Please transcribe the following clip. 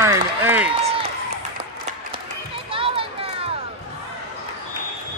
9-8.